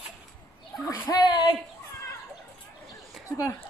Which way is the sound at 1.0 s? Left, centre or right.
Left.